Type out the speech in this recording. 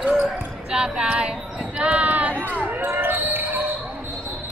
Good job, guys. Good job.